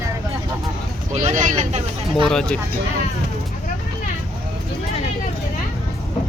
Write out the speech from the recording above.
Mora jetty.